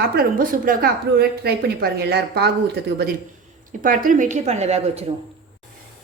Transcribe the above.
சாப்பிட ரொம்ப சூப்பராக இருக்கும். அப்படி ட்ரை பண்ணி பாருங்கள் எல்லோரும், பாகு ஊற்றுறதுக்கு பதில். இப்போ அடுத்து நம்ம இட்லி பானையில் வேக வச்சுருவோம்.